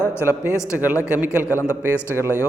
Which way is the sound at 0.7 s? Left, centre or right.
Right.